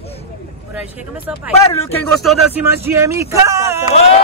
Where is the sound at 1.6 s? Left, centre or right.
Centre.